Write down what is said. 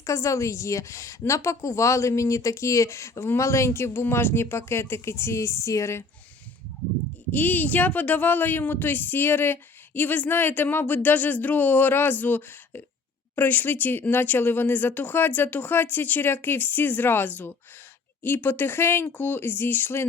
Сказали, є. Напакували мені такі в маленькі бумажні пакетики цієї сіри. І я подавала йому той сіри, і ви знаєте, мабуть, навіть з другого разу пройшли ті, почали вони затухати, затухати ці чиряки всі зразу. І потихеньку зійшли.